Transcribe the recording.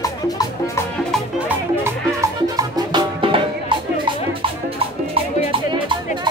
(no speech)